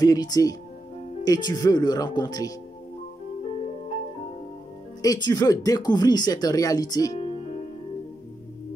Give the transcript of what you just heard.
Vérité et tu veux le rencontrer. Et tu veux découvrir cette réalité.